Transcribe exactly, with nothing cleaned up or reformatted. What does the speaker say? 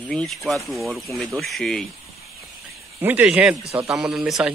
vinte e quatro horas o comedor cheio. Muita gente, pessoal, tá mandando mensagem.